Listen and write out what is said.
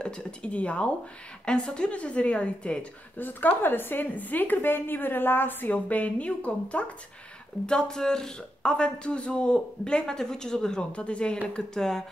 Het ideaal. En Saturnus is de realiteit. Dus het kan wel eens zijn, zeker bij een nieuwe relatie of bij een nieuw contact, dat er af en toe zo, blijf met de voetjes op de grond. Dat is eigenlijk het